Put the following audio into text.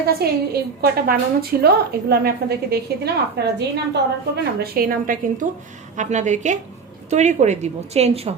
কাছে এই কটা বানানো ছিল, এগুলো আমি আপনাদেরকে দেখিয়ে দিলাম। আপনারা যেই নামটা অর্ডার করবেন আমরা সেই নামটা কিন্তু আপনাদেরকে তৈরি করে দিব চেইন সহ।